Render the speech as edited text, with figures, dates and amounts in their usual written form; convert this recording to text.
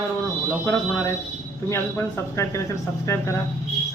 बरोबर लवकरच होणार आहेत. तुम्ही अजूनपर्यंत सबस्क्राईब केलं असेल, सबस्क्राईब करा.